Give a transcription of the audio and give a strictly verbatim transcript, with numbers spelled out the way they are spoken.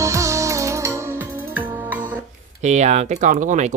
Thì à, cái con của con này.